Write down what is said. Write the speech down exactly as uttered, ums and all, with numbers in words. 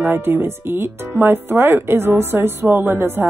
I do is eat. My throat is also swollen as hell.